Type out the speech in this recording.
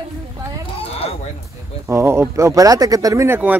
Ah, bueno, sí, pues. Oh, espérate que termine con el